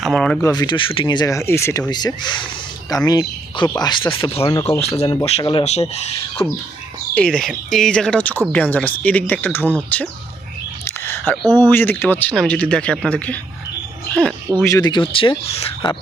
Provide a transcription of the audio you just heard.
আমার অনেকগুলো video shooting এই জায়গা এই সেটে হয়েছে। আমি খুব আস্তে আস্তে ভয়ানক অবস্থা জানেন, বর্ষাকালে আসে খুব। এই দেখেন এই জায়গাটা হচ্ছে খুব ডেঞ্জারাস। এদিক দিয়ে একটা ঢোন হচ্ছে, আর ওই যে দেখতে পাচ্ছেন, আমি যদি দেখাই আপনাদেরকে, হ্যাঁ ওই যে দিকে হচ্ছে।